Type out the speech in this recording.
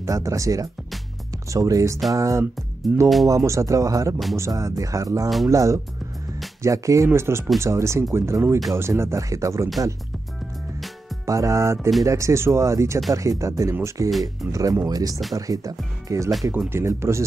Trasera. Sobre esta no vamos a trabajar, vamos a dejarla a un lado, ya que nuestros pulsadores se encuentran ubicados en la tarjeta frontal. Para tener acceso a dicha tarjeta tenemos que remover esta tarjeta, que es la que contiene el procesador.